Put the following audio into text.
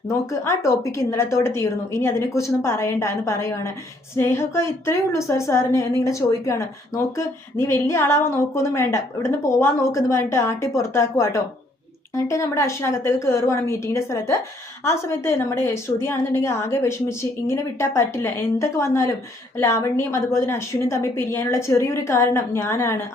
നോക്ക്, ആ ടോപ്പിക്ക് ഇന്നലത്തോടെ തീർന്നു, ഇനി അതിനെക്കുറിച്ചൊന്നും പറയണ്ട എന്ന് പറയുവാണ്. സ്നേഹമൊക്കെ ഇത്രയേ ഉള്ളൂ സാറിന് എന്നിങ്ങനെ ചോദിക്കുകയാണ്. നോക്ക്, നീ വലിയ ആളാവാൻ നോക്കൊന്നും വേണ്ട, ഇവിടുന്ന് പോവാൻ നോക്കെന്ന് പറഞ്ഞിട്ട് ആട്ടി പുറത്താക്കുക കേട്ടോ. എന്നിട്ട് നമ്മുടെ അശ്വിനകത്തേക്ക് കയറുവാണ് മീറ്റിങ്ങിന്റെ സ്ഥലത്ത്. ആ സമയത്ത് നമ്മുടെ ശ്രുതിയാണെന്നുണ്ടെങ്കിൽ ആകെ വിഷമിച്ച് ഇങ്ങനെ വിട്ടാൽ പറ്റില്ല, എന്തൊക്കെ വന്നാലും ലാവണ്യയും അതുപോലെ തന്നെ അശ്വിനും തമ്മിൽ പിരിയാനുള്ള ചെറിയൊരു കാരണം ഞാനാണ്.